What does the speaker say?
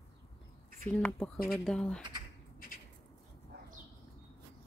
Сильно похолодало.